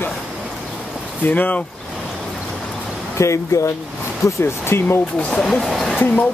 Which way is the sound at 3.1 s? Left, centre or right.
Left.